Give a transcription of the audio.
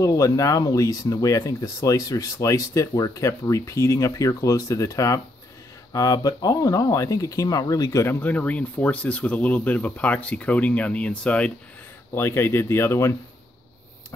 Little anomalies in the way I think the slicer sliced it, where it kept repeating up here close to the top. But all in all, I think it came out really good. I'm going to reinforce this with a little bit of epoxy coating on the inside, like I did the other one.